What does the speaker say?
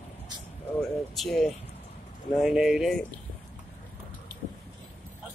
OFJ 988.